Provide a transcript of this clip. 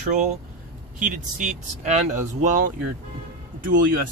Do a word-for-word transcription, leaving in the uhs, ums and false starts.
Control, heated seats, and as well your dual U S